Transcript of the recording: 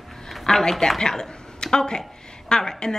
I like that palette. Okay. All right. And